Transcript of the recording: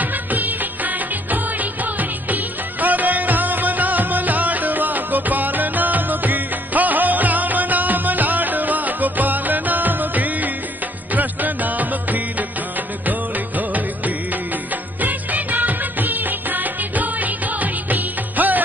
ખીર ખાંડ ગોળી ગોળી પી. અરે રામ નામ લાડવા ગોપાલ નામ ઘી, હો હો રામ નામ લાડવા ગોપાલ નામ ઘી, કૃષ્ણ નામ ખીર ખાંડ ગોળી ગોળી પી. કૃષ્ણ નામ ખીર ખાંડ ગોળી ગોળી પી. હે.